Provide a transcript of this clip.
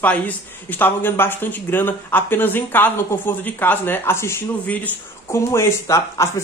Países estavam ganhando bastante grana apenas em casa, no conforto de casa, né? Assistindo vídeos como esse, tá? As